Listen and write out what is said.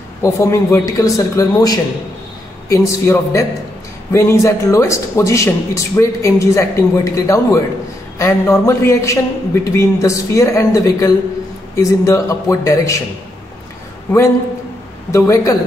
performing vertical circular motion in sphere of death. When he is at lowest position, its weight mg is acting vertically downward and normal reaction between the sphere and the vehicle is in the upward direction. When the vehicle